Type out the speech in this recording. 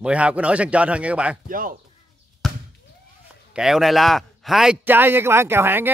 10 hào có nửa sân trên thôi nha các bạn. Vô. Kèo này là hai chai nha các bạn, kèo hàng nha.